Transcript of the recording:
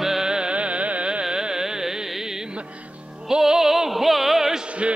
Name. Oh, worship.